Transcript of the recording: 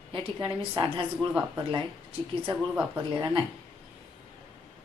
या ठिकाणी मी साधाच गूळ वापरला आहे, चिकीचा गूळ वापरलेला नाही.